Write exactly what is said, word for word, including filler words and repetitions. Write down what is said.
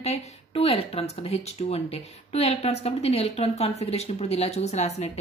ఉంటాయి? Two electrons కదా. H two అంటే టూ ఎలక్ట్రాన్స్ కాబట్టి దీని ఎలక్ట్రాన్ కాన్ఫిగరేషన్ ఇప్పుడు ఇలా చూసి రాసినట్టు.